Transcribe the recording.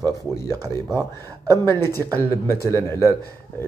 فافوريه قريبه. اما اللي تيقلب مثلا على.